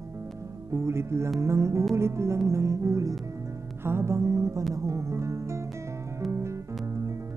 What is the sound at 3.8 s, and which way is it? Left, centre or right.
Music, right.